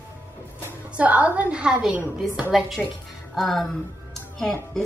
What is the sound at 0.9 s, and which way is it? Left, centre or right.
A woman's voice, centre.